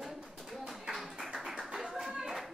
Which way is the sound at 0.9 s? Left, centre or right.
Centre.